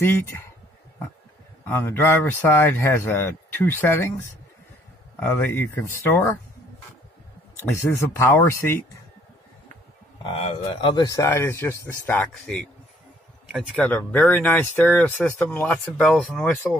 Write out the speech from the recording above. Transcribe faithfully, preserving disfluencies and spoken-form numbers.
Seat on the driver's side has a two settings uh, that you can store. This is a power seat. Uh, the other side is just the stock seat. It's got a very nice stereo system, lots of bells and whistles.